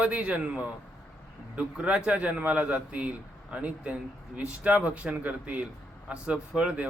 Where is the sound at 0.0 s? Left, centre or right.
Right.